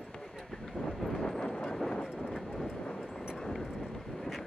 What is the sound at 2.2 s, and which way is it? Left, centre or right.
Train, centre.